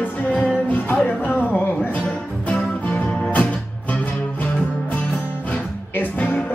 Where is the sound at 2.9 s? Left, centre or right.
Left.